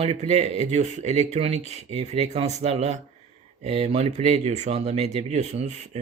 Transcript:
Manipüle ediyor, elektronik frekanslarla manipüle ediyor şu anda medya, biliyorsunuz.